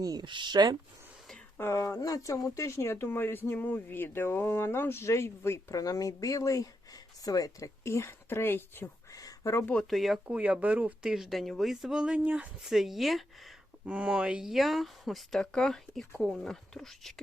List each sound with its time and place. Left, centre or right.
1.5 s speech: left
3.1 s speech: left
5.0 s speech: left
5.7 s speech: left
7.9 s speech: left
9.1 s a sound: left
9.8 s speech: centre
10.2 s speech: right
11.0 s speech: centre
12.2 s speech: right
12.6 s speech: centre
13.8 s speech: right
14.5 s speech: centre